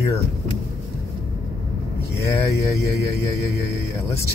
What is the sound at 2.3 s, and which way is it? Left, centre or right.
Speech, centre.